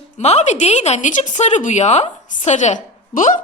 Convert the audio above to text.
Mavi değil anneciğim, sarı bu ya. Sarı. Bu?